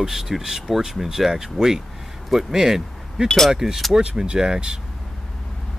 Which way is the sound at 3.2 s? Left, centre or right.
Centre.